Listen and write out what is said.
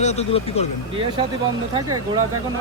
এতগুলো কি করবেন? বিয়ে শাদী বন্ধ থাকে, ঘোড়া যখন।